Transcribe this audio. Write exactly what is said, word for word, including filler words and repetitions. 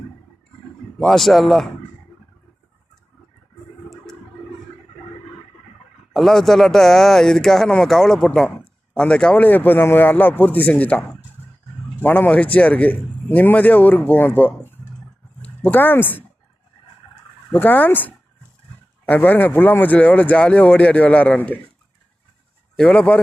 மாஷா அல்லாஹ். அல்லாஹ் தாலாட்ட இதுக்காக நம்ம கவலைப்பட்டோம். அந்த கவலையை இப்போ நம்ம அல்லாஹ் பூர்த்தி செஞ்சிட்டான். மன மகிழ்ச்சியாக இருக்குது. நிம்மதியாக ஊருக்கு போவோம் இப்போ. புகாம்ஸ் புகாம்ஸ், அது பாருங்கள், புல்லாம்பூச்சியில் எவ்வளோ ஜாலியாக ஓடி ஆடி விளாட்றான்ட்டு. எவ்வளோ பாருங்க.